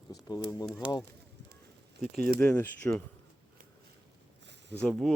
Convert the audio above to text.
Розпалив мангал. Тільки єдине, що забув.